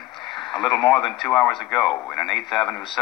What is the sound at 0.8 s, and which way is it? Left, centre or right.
Speech, left.